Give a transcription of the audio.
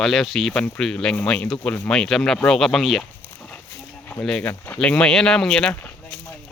แล้วสีปันปรือแหล่งใหม่ทุกคนใหม่สำหรับเราก็บางเอียด ไปเลยกันแหล่งใหม่นะมึงเอียดนะ แรงใหม่